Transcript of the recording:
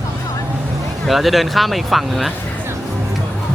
เดี๋ยวเราจะเดินข้ามมาอีกฝั่งหนึ่งนะ